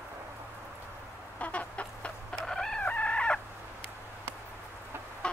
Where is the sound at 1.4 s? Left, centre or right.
Left.